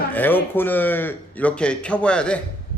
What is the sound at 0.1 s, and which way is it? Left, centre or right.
A man's voice, centre.